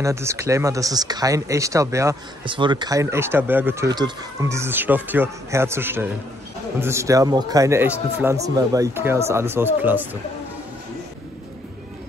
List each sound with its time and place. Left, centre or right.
0.0 s speech: centre